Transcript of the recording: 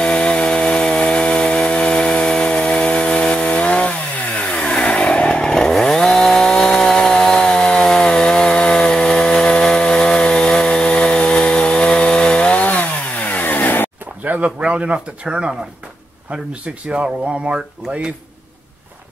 Does that look round enough to turn on a $160 Walmart lathe?